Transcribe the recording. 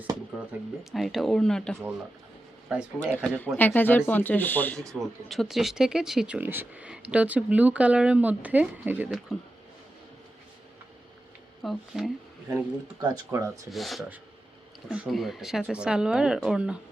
Screen করা থাকবে। আর এটা ওড়নাটা। ওড়নাটা প্রাইস পড়বে 1050। 1050। 46 পর্যন্ত। 36 থেকে 46। এটা হচ্ছে ব্লু কালারের মধ্যে, এই যে দেখুন। ওকে। এখানে কিন্তু একটু কাজ করা আছে ড্রেসটার, খুব সুন্দর একটা কাজ সাথে করা। সালোয়ার আর ওড়না।